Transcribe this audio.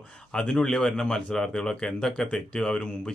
അതിനുള്ളിൽ വരുന്ന മത്സരാർത്ഥികളൊക്കെ എന്തൊക്കെ തെറ്റ് അവർ മുമ്പ്.